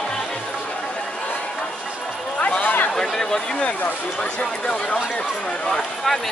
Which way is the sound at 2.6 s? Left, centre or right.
Left.